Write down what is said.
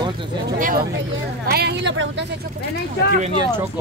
Vayan y lo preguntas a Choco. Aquí vendían choco.